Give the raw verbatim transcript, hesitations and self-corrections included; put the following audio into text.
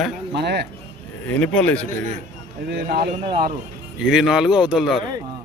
మనమే. ఎన్ని పళ్ళు వేసి ఇవి? ఇది నాలుగున్నర, ఆరు. ఇది నాలుగు, అవతల ఆరు.